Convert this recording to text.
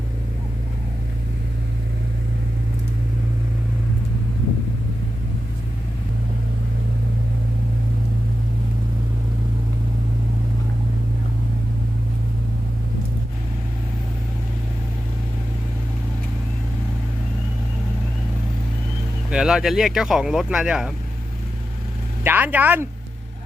เดี๋ยวเราจะเรียกเจ้าของรถมาเดี๋ยวครับ จานจาน